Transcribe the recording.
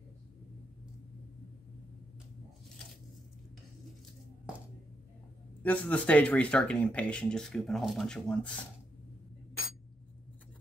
This is the stage where you start getting impatient, just scooping a whole bunch at once.